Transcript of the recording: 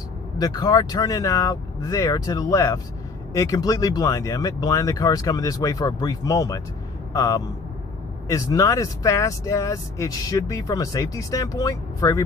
The car turning out there to the left, it completely blinded him. It blinded the cars coming this way for a brief moment. It's not as fast as it should be from a safety standpoint for everybody.